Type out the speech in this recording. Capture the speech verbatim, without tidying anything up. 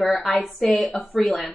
I stay a freelancer.